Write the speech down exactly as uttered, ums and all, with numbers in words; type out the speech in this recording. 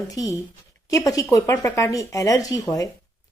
થી કે પછી કોઈપણ પ્રકારની એલર્જી હોય.